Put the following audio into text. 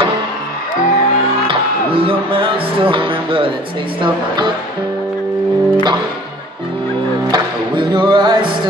Will your mouth still remember the taste of my love? Will your eyes still